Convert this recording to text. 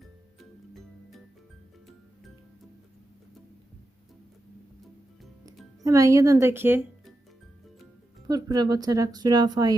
Hemen yanındaki pırpıra batarak zürafa.